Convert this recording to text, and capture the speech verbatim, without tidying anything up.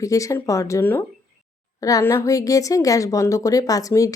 Notification পাওয়ার জন্য। রান্না হয়ে গিয়েছে, গ্যাস বন্ধ করে পাঁচ মিনিট।